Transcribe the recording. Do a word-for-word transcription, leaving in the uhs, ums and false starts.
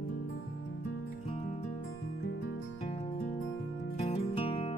(no speech)